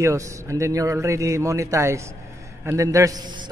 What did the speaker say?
And then you're already monetized, and then there's